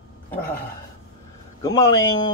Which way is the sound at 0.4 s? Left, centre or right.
Left.